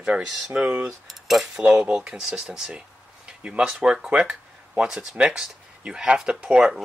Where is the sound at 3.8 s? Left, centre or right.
Centre.